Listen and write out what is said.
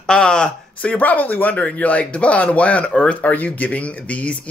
So you're probably wondering, you're like, Devon, why on earth are you giving these